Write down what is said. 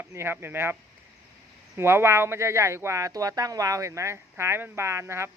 นี่ครับเห็นไหมครับ หัววาล์วมันจะใหญ่กว่าตัวตั้งวาล์วเห็นไหมท้ายมันบานนะครับ